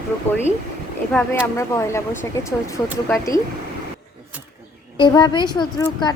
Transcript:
করি। এভাবে আমরা পয়লা বৈশাখে শত্রু কাটি। এভাবে শত্রু।